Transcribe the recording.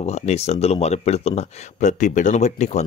నీ సందులు మొరపెడుతున్న ప్రతి బిడ్డను బట్టి నీకు.